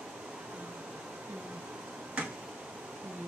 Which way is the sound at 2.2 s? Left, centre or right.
Right.